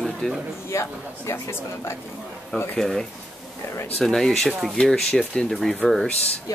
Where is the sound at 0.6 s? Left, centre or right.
Left.